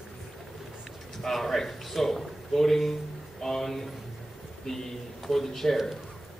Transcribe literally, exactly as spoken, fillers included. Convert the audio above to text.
All right, so voting on the, for the chair.